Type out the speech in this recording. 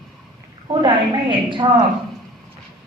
ผู้ใดไม่เห็นชอบ